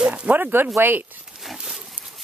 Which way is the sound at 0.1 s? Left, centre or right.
Right.